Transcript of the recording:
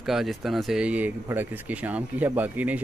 का जिस तरह से ये एक फड़क इसकी शाम की है, बाकी नहीं।